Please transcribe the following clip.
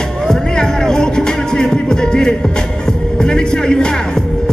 For me, I had a whole community of people that did it. And let me tell you how.